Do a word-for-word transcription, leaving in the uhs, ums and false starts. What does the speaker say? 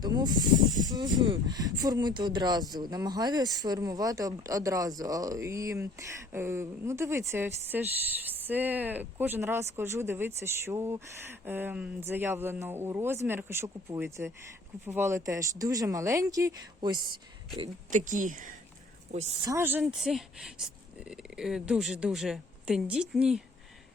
Тому формуйте одразу, намагайтесь сформувати одразу. І, ну, дивіться, все ж все кожен раз кажу, дивіться, що е, заявлено у розмірах, що купуєте. Купували теж дуже маленькі, ось такі ось саджанці, дуже-дуже тендітні.